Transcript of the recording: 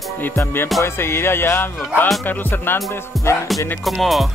Y también pueden seguir allá a mi papá, Carlos Hernández. Viene como